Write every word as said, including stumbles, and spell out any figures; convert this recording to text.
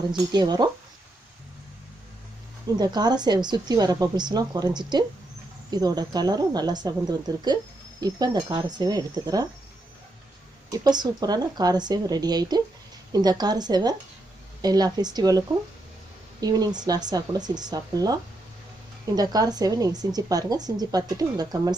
குறைஞ்சிக்கிட்டே வரும். இந்த கார சேவை சுற்றி வர பபுள்ஸ்லாம் குறைஞ்சிட்டு இதோட கலரும் நல்லா செவந்து வந்திருக்கு. இப்போ இந்த கார சேவை எடுத்துக்கிறேன். இப்போ சூப்பரான கார சேவை ரெடி ஆகிட்டு இந்த கார சேவை எல்லா ஃபெஸ்டிவலுக்கும் ஈவினிங் ஸ்நாக்ஸாக கூட செஞ்சு சாப்பிட்லாம். இந்த கார சேவை நீங்கள் செஞ்சு பாருங்கள். செஞ்சு பார்த்துட்டு உங்கள் கமெண்ட்ஸ்.